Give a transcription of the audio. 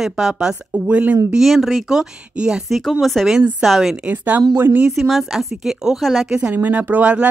De papas, huelen bien rico y así como se ven, saben, están buenísimas, así que ojalá que se animen a probarlas.